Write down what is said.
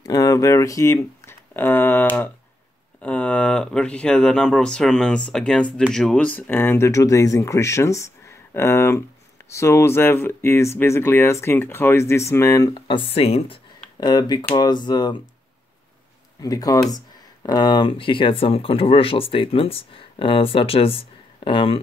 Where he had a number of sermons against the Jews and the Judaizing Christians. So Zev is basically asking, how is this man a saint? Because he had some controversial statements, such as